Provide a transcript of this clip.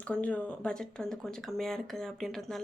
கொஞ்சம் பட்ஜெட் வந்து கொஞ்சம் கம்மியாக இருக்குது அப்படின்றதுனால.